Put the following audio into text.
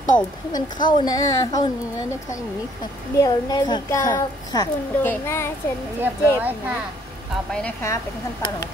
ตบให้มันเข้าหน้าเข้าเนื้อนะคะอย่างนี้ค่ะ เดี๋ยวนาฬิกา ค่ะ คุณโดนหน้าฉัน เรียบร้อยค่ะ ต่อไปนะคะ เป็นขั้นตอนของ